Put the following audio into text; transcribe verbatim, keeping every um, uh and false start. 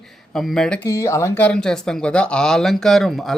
మెడకి అలంకారం చేస్తాం కదా, ఆ అలంకారం.